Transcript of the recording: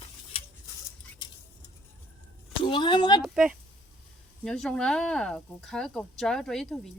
Nyob zoo na, kuv khawb kaus tsawb rau ib tug viv.